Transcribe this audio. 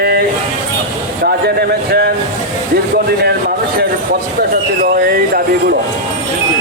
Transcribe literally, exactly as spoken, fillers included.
কাজে নেমেছেন। দীর্ঘদিনের মানুষের প্রত্যাশা ছিল এই দাবিগুলো।